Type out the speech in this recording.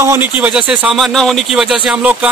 होने की वजह से, सामान न होने की वजह से हम लोग।